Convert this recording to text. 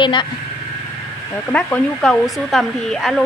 Ạ. Các bác có nhu cầu sưu tầm thì alo.